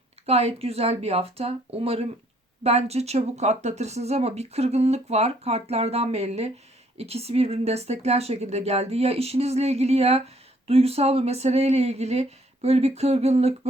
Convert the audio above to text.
Gayet güzel bir hafta. Umarım, bence çabuk atlatırsınız ama bir kırgınlık var. Kartlardan belli. İkisi birbirini destekler şekilde geldi. Ya işinizle ilgili ya duygusal bir meseleyle ilgili böyle bir kırgınlık,